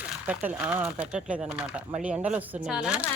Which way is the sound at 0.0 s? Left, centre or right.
Centre.